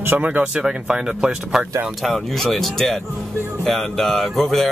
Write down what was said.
So I'm gonna go see if I can find a place to park downtown. Usually it's dead. And go over there.